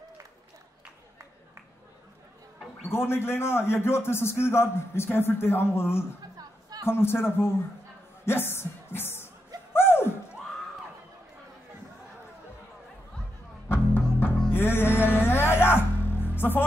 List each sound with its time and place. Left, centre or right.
2.9 s a man's voice: left
8.3 s music: left
9.7 s a sound: left
13.7 s music: left